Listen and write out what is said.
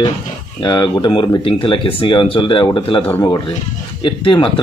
ଗୋଟେ ମୋର ମିଟିଂ ଥିଲା କେସିଙ୍ଗା ଅଞ୍ଚଳରେ, ଆଉ ଗୋଟେ ଥିଲା ଧର୍ମଗଡ଼ରେ। ଏତେ ମାତ୍ରା।